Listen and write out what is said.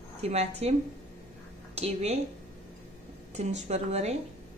ቲማቲም፣ ቂቤ፣ ትንሽ በርበሬ።